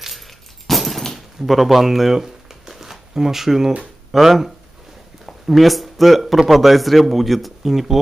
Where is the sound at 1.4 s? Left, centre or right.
Centre.